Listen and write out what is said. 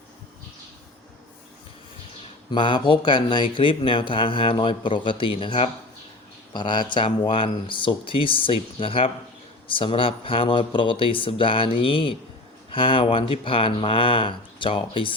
มาพบกันในคลิปแนวทางฮานอยปกตินะครับ ประจำวันศุกร์ที่ 10 นะครับสำหรับฮานอยปกติสัปดาห์นี้ 5 วันที่ผ่านมาเจาะไป